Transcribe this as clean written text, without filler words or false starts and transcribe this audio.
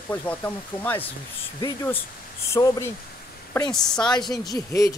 Depois voltamos com mais vídeos sobre prensagem de rede.